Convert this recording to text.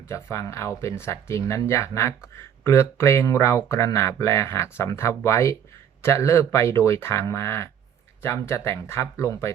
จะฟังเอาเป็นสัตย์จริงนั้นยากนัก เกลือกเกรงเรากระหนาบแลหากสำทับไว้ จะเลิกไปโดยทางมา จำจะแต่งทัพลงไป